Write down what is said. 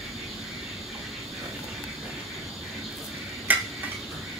(no speech)